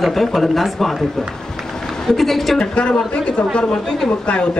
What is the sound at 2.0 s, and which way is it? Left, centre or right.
Speech, centre.